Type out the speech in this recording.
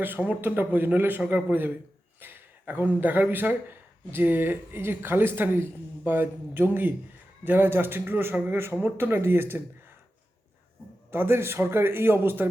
সমর্থনটা প্রয়োজন, নইলে সরকার পড়ে যাবে। এখন দেখার বিষয় যে এই যে খালিস্তানি বা জঙ্গি যারা জাস্টিন ট্রুডো সরকারকে সমর্থনটা দিয়ে এসছেন, তাদের সরকার এই অবস্থার।